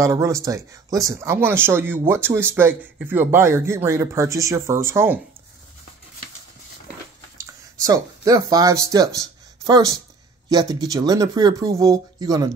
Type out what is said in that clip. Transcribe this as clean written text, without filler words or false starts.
Real Estate. Listen, I'm going to show you what to expect if you're a buyer getting ready to purchase your first home. So there are 5 steps. First, you have to get your lender pre-approval. You're going to